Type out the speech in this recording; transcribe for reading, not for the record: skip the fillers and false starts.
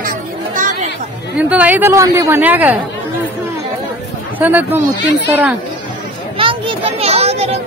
ಇಂಥದ್ ಐತಲ್ಲ ಒಂದ್ ಮನ್ಯಾಗ ಚಂದ ಐತ್ ಮುತ್ತಿನ ಸರ. ನಂಗೆ ಇದನ್ನ ಯಾವ್ದಾರ.